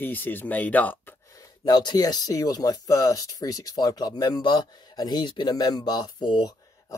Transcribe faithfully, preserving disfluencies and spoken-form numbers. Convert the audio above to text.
Pieces made up. Now, T S C was my first three six five Club member, and he's been a member for, I